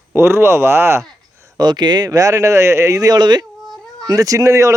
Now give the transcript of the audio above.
1 ரூபாவா? Okay. வேற என்ன? இது எவ்வளவு? இந்த சின்னது எவ்வளவு?